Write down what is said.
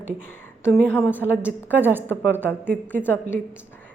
तुम्ही हा मसाला जितका जास्त परताल तितकीच आपली.